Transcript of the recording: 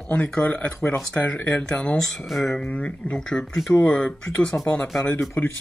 En école à trouver leur stage et alternance. Donc plutôt sympa, on a parlé de productivité.